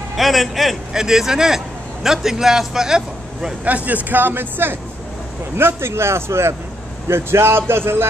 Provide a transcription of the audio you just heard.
And an end. And there's an end. Nothing lasts forever. Right. That's just common sense. Nothing lasts forever. Your job doesn't last.